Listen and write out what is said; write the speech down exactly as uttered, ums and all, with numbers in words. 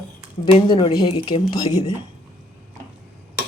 ಬೆಂದು ನೋಡಿ ಹೇಗೆ ಕೆಂಪಾಗಿದೆ.